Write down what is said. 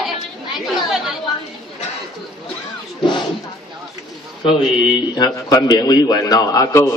各位宽明委员吼，啊，各位。